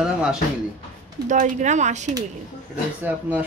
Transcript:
গ্রাম 80 মিলি। 10 গ্রাম 80 মিলি। এটা হচ্ছে আপনার।